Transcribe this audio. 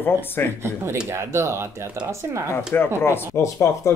Volto sempre. Obrigado, até a próxima. Até a próxima. Nosso papo tá